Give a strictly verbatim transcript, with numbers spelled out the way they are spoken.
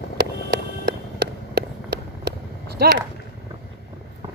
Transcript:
Start.